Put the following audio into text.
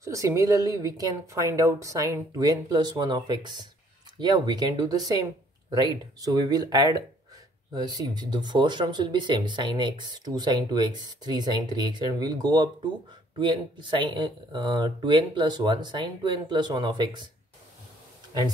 So similarly, we can find out sine 2n plus 1 of x. Yeah, we can do the same, right? So we will add, see, the first terms will be same, sine x, 2 sine 2x, 3 sine 3x, and we'll go up to 2n plus 1 sine 2n plus 1 of x. And